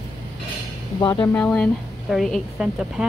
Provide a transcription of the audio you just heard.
Watermelon, 38 cents a pound.